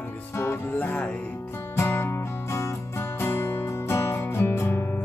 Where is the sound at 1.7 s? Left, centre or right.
Left.